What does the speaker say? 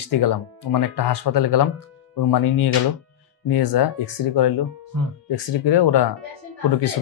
গেলাম, মানে একটা হাসপাতালে গেলাম, ওই মানে নিয়ে গেল, নিয়ে যা এক্স রে করাইলো। এক্স রে করে ওরা কোনো কিছু।